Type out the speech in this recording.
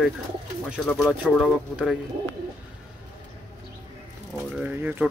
एक माशाल्लाह बड़ा अच्छा उड़ा हुआ कबूतर है ये। और ये।